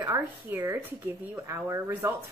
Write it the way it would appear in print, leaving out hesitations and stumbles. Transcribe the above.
We are here to give you our results.